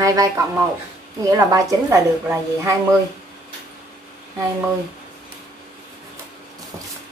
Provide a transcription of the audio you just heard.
Hai vai cộng 1 nghĩa là 39 là được là gì? 20. 20.